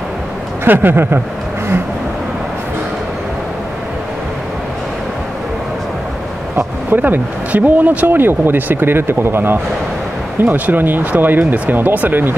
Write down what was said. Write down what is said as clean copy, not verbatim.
あ、これ多分希望の調理をここでしてくれるってことかな。今後ろに人がいるんですけど、どうするみたい。